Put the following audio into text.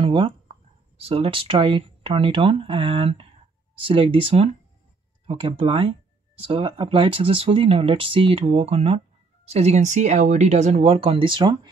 Work. So let's try it, turn it on and select this one. Okay, apply. So applied successfully. Now let's see it work or not. So as you can see, AOAD doesn't work on this ROM.